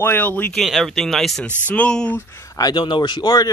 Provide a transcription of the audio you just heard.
Oil leaking, everything nice and smooth. I don't know where she ordered.